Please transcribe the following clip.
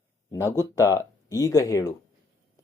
ನಗುತ್ತಾ ಈಗ ಹೇಳು.